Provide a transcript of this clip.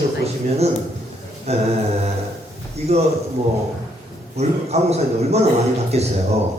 보시면은 이거 뭐 강 목사님 얼마나 많이 바뀌었어요.